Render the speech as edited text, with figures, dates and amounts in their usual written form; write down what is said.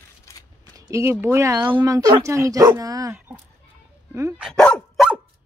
이게 뭐야, 엉망진창이잖아. 응?